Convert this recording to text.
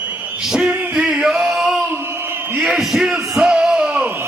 Şimdi yol yeşil sol.